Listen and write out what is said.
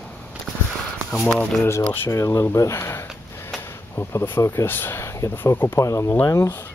And what I'll do is I'll show you a little bit. We'll put the focus, get the focal point on the lens.